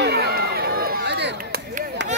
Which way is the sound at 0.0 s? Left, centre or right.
Right.